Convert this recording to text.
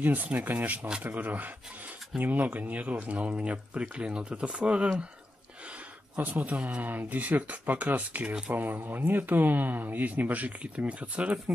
Единственное, конечно, вот я говорю, немного неровно у меня приклеена вот эта фара. Посмотрим, дефектов покраски, по-моему, нету. Есть небольшие какие-то микроцарапинки.